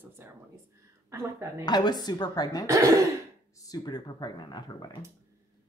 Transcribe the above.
Of Ceremonies. I like that name. I was super pregnant. Super duper pregnant at her wedding.